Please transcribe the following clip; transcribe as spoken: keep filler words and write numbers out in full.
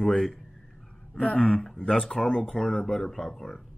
Wait. Mm-mm. That's caramel corn or butter popcorn.